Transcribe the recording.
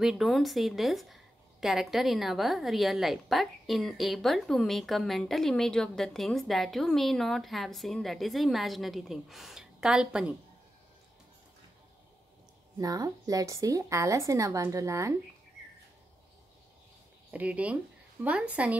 We don't see this character in our real life, but in able to make a mental image of the things that you may not have seen, that is an imaginary thing. काल्पनिक. Now let's see Alice in a Wonderland. Reading. One sunny